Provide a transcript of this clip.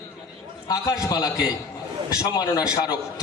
আকাশবালাকে সম্মাননা স্মারক।